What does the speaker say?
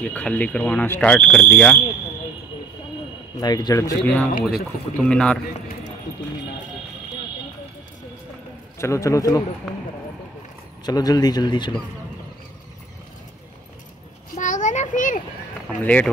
ये खाली करवाना स्टार्ट कर दिया। लाइट जल चुकी है, वो देखो कुतुब मीनार। चलो चलो चलो चलो जल्दी जल्दी चलो, भागो ना फिर हम लेट।